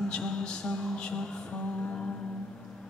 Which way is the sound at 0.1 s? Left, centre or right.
Centre.